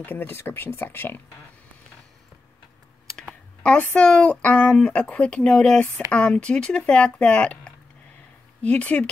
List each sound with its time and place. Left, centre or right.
0.0 s speech: left
3.6 s speech: centre